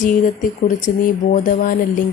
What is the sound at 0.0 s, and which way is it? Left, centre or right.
Speech, left.